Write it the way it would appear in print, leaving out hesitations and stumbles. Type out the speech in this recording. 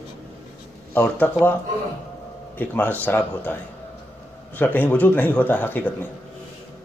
और तकवा एक महज़ शराब होता है, उसका कहीं वजूद नहीं होता हकीकत में।